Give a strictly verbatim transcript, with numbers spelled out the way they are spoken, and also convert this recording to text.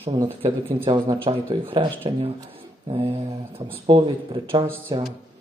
Що воно таке до кінця означає, то і хрещення, там сповідь, причастя.